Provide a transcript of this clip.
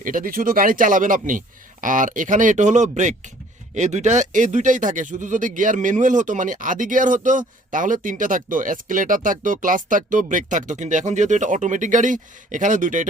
এটা দিয়ে শুধু গাড়ি চালাবেন আপনি। আর এখানে এটা হলো ব্রেক। এই দুইটাই থাকে। শুধু যদি গিয়ার ম্যানুয়াল হতো, মানে আদি গিয়ার হতো, তাহলে তিনটা থাকতো, এসকেলেটার থাকতো, ক্লাচ থাকতো, ব্রেক থাকতো। কিন্তু এখন যেহেতু এটা অটোমেটিক গাড়ি, এখানে দুইটা। এটা।